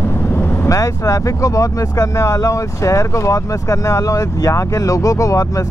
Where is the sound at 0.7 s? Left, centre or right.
Left.